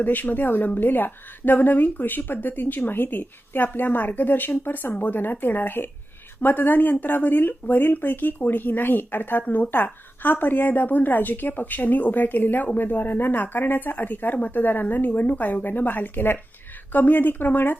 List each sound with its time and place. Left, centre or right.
0.0 s a woman's voice: left